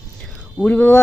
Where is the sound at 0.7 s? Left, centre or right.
Left.